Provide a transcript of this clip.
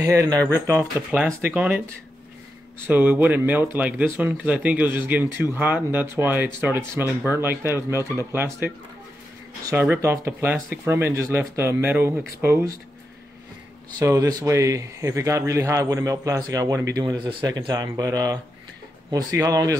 Ahead and I ripped off the plastic on it so it wouldn't melt like this one, because I think it was just getting too hot and that's why it started smelling burnt like that. It was melting the plastic. So I ripped off the plastic from it and just left the metal exposed. So this way, if it got really hot, it wouldn't melt plastic. I wouldn't be doing this a second time. But we'll see how long this